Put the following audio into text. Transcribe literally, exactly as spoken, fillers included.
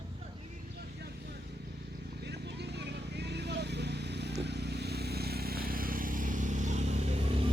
Benim motorum öyle bak, devirli basıyor.